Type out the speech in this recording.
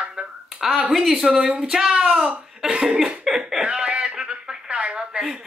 Ah, quindi sono un... Ciao! No, è dovuto staccare, vabbè.